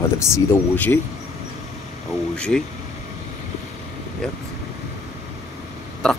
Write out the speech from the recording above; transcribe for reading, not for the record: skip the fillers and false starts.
هذاك السيد هو جاي، هو جاي ياك.